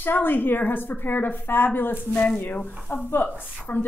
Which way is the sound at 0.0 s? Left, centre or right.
Left.